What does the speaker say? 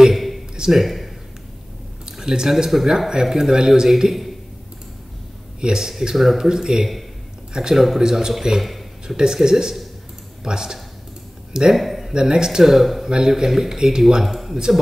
A, isn't it? Let's run this program. I have given the value as 80. Yes, expected output is A. Actual output is also A. So test case is passed. Then the next value can be 81. It's a